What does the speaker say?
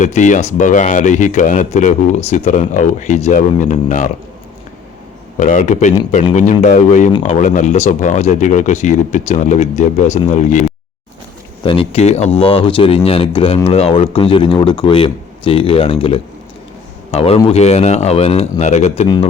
അസ്ബഗ അലൈഹി കാനത്ത് ലഹു സിത്രൻ ഔ ഹിജാബ് മിനന്നാർ. ഒരാൾക്ക് പെൺകുഞ്ഞുണ്ടാവുകയും അവളെ നല്ല സ്വഭാവചര്യകളൊക്കെ ശീലിപ്പിച്ച് നല്ല വിദ്യാഭ്യാസം നൽകി തനിക്ക് അള്ളാഹു ചൊരിഞ്ഞ അനുഗ്രഹങ്ങൾ അവൾക്കും ചൊരിഞ്ഞു കൊടുക്കുകയും ചെയ്യുകയാണെങ്കിൽ അവൾ മുഖേന അവന് നരകത്തിൽ നിന്നുള്ള